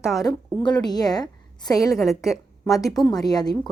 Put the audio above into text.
உங்களுடைய செயல்களுக்கு மதிப்பும் மரியாதையும்.